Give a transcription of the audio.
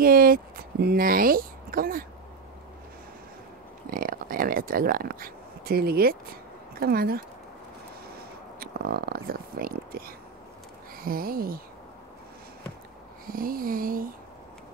Gutt. Nei, kom da. Ja, jeg vet du er glad i meg. Tullegutt. Kom her, da. Å, så flink du. Hei. Hei, hei.